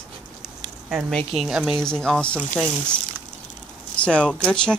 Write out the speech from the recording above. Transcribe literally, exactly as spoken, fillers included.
and making amazing, awesome things. So go check.